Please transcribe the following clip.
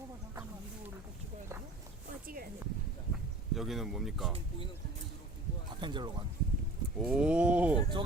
어, 찍어야 돼. 여기는 뭡니까? 아펜젤러관. 오.